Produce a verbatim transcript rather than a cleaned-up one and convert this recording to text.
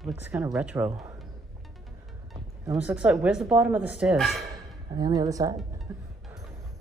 Looks kind of retro. It almost looks like, where's the bottom of the stairs? Are they on the other side?